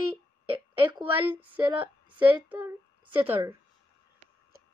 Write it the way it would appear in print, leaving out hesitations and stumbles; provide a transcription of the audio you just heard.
Equal setter.